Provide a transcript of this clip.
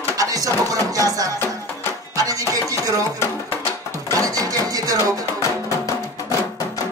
Ana sopp borom Ndiassane, ana ñi koy tiitaroo, ana ñi koy tiitaroo.